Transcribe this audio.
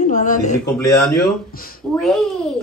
Is it cumpleaños? Oui.